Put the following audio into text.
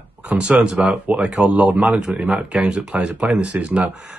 Concerns about what they call load management, the amount of games that players are playing this season. Now,